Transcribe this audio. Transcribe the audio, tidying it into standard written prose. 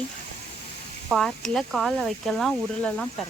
பார்க்கில் காலை வைக்கலாம், உருளெல்லாம்.